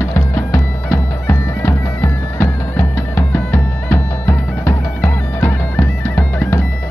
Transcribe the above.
(no speech)